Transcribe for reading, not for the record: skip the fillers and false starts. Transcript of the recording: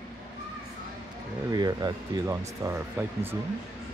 Here we are at the Lone Star Flight Museum.